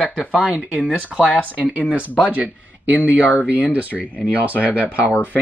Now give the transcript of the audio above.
To find in this class and in this budget in the RV industry. And you also have that power fan.